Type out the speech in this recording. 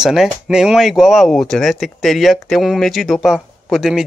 Né? Nenhuma é igual a outra, né? Teria que ter um medidor para poder medir.